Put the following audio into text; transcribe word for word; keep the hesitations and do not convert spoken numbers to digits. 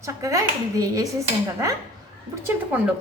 చక్కగా ఇప్పుడు ఇది వేసేసాం కదా. ఇప్పుడు చింతపండు.